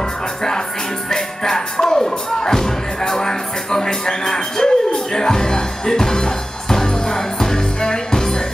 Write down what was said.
Traffic inspector. Oh. Another one for commissioner. The liar, the doctor, start to confess.